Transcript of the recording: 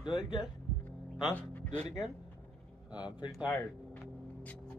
Do it again? Huh? Do it again? I'm pretty tired.